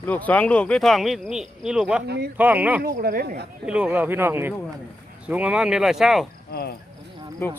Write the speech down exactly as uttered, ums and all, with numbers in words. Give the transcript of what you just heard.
ลูกสองลูกด้วยท้องมีมีมีลูกวะท้องเนาะ มีลูกแล้วเด้นี่ มีลูกแล้วพี่น้องนี่ ลูกแล้วนี่ สูงประมาณเมตรร้อยเศร้า เออ ลูก